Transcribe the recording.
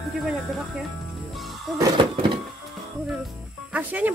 Jadi banyak gerak ya. Udah. Asianya.